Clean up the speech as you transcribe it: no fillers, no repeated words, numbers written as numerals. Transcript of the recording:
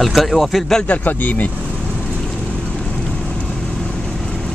وفي البلدة القديمة.